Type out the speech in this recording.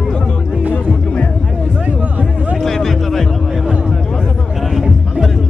ఇట్లా ఇట్లా ఇట్లా.